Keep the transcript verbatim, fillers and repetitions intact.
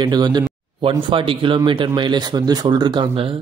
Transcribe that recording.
வந்து one forty kilometre mileage வந்து சொல்லிருக்காங்க.